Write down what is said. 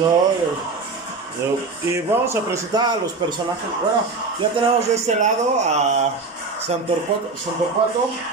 Y vamos a presentar a los personajes. Bueno, ya tenemos de este lado a San Torcuato.